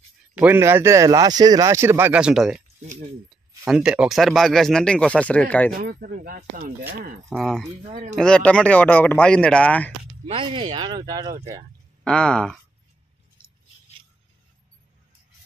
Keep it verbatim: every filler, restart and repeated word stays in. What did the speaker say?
పోయింది అయితే last year last year బాగా కాసి ఉంటుంది అంతే. ఒకసారి బాగా కాసిందంటే ఇంకోసారి సరిగ్గా కాయదు. ఏదో టమాటా ఒకటి ఒకటి బాగిందిడా. ఆడొకటి ఆడొకటి.